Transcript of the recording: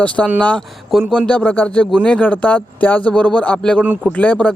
असताना कोणकोणत्या प्रकारचे गुन्हे घडतात, त्याचबरोबर आपल्याकडून कुठल्याही प्रकार.